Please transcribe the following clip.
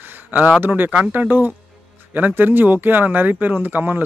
அதனுடைய கண்டென்ட்டும் எனக்கு தெரிஞ்சு ஓகே. ஆனால் நிறைய பேர் வந்து கமெண்டில்